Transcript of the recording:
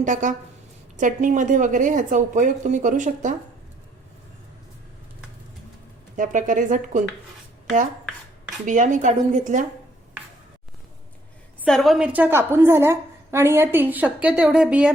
टाका. चटणीमध्ये वगैरे ह्याचा उपयोग तुम्ही करू शकता. या प्रकारे झटकून ह्या बिया मी काढून घेतल्या. सर्व मिरच्या कापून झाल्या आणि यातील शक्य तेवढ्या बिया.